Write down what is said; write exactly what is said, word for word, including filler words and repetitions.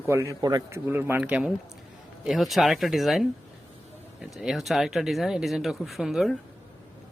কোয়ালিটির প্রোডাক্টগুলোর মান কেমন। এ হচ্ছে আরেকটা ডিজাইন, এ হচ্ছে আরেকটা ডিজাইন। এই ডিজাইনটা খুব সুন্দর।